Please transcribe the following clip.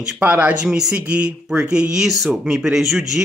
Parar de me seguir, porque isso me prejudica.